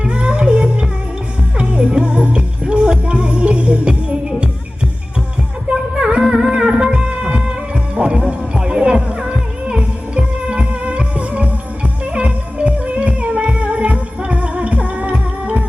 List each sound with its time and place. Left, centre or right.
0.0 s music: right
5.7 s music: centre